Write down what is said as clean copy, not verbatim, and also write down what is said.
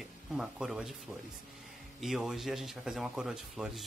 Uma coroa de flores. E hoje a gente vai fazer uma coroa de flores.